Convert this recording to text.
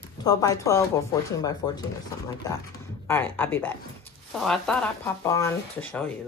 12 by 12 or 14 by 14 or something like that. All right, I'll be back. So I thought I'd pop on to show you.